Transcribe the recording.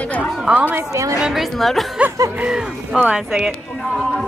All my family members and loved ones. Hold on a second.